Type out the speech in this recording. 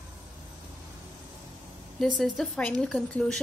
This is the final conclusion.